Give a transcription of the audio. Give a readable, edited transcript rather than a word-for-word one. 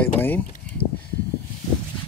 Lane.